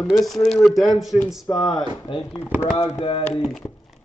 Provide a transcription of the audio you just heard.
Mystery redemption spot. Thank you, Frog Daddy.